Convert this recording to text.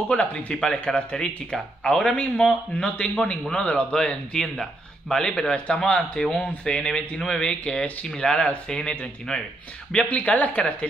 Las principales características. Ahora mismo no tengo ninguno de los dos en tienda, ¿vale? Pero estamos ante un CN29 que es similar al CN39. Voy a explicar las características.